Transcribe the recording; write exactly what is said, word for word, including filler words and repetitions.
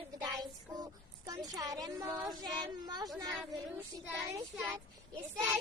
W Gdańsku, skąd szarym morzem można wyruszyć dalej świat. Jesteśmy.